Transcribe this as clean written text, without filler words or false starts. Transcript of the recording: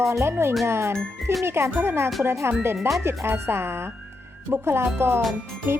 และหน่วยงานที่มีการพัฒนาคุณธรรมเด่นด้านจิตอาสา บุคลากรมี